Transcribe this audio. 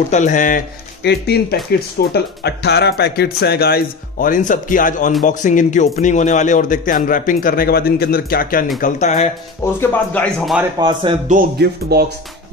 Total हैं 18 packets, total 18 packets हैं guys. और इन सब की आज अनबॉक्सिंग, इनकी ओपनिंग होने वाली है और देखते हैं अनरैपिंग करने के बाद इनके अंदर क्या क्या निकलता है। और उसके बाद गाइज हमारे पास हैं दो गिफ्ट बॉक्स।